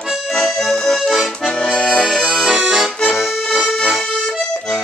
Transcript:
(no speech)